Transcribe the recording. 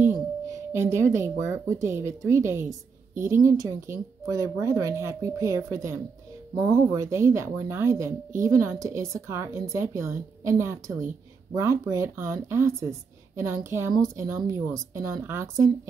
King. And there they were with David 3 days, eating and drinking, for their brethren had prepared for them. Moreover, they that were nigh them, even unto Issachar and Zebulun and Naphtali, brought bread on asses, and on camels, and on mules, and on oxen.